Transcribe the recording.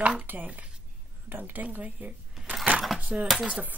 Dunk tank. Dunk tank right here. So it says the